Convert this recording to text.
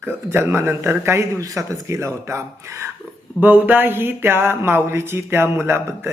जन्मानंतर काही दिवसातच गेला होता. बहुधा ही त्या माऊलीची त्या मुलाबद्दल.